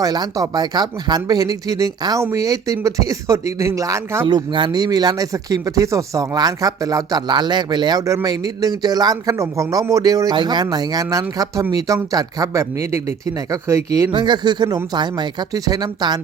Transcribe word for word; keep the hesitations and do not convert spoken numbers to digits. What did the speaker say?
ร่อยร้านต่อไปครับหันไปเห็นอีกทีหนึ่งอ้าวมีไอติมกะทิสดอีกหนึ่งร้านครับสรุปงานนี้มีร้านไอศครีมกะทิสดสองร้านครับแต่เราจัดร้านแรกไปแล้ว เดินมาอีกนิดนึงเจอร้านขนมของน้องโมเดลเลยไปงานไหนงานนั้นครับถ้ามีต้องจัดครับแบบนี้เด็กๆที่ไหนก็เคยกิน นั่นก็คือขนมสายไหมครับที่ใช้น้ำตาล